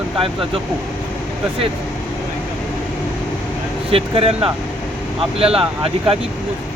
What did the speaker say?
कायमचा जपू. तसेच शेतकऱ्यांना आपल्याला अधिकाधिक ऊस.